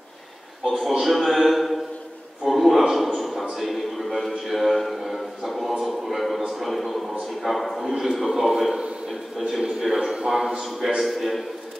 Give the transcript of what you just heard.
Otworzymy formularz konsultacyjny, który będzie, za pomocą którego na stronie pełnomocnika, on już jest gotowy, będziemy zbierać uwagi, sugestie.